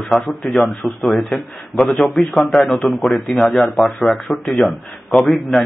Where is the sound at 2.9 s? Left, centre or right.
Centre.